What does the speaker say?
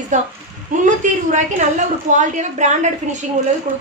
தான். 320 ரூபாய்க்கு நல்ல ஒரு குவாலிட்டியான பிராண்டட் ஃபினிஷிங் உள்ளது.